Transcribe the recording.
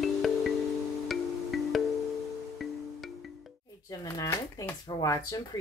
Hey Gemini, thanks for watching.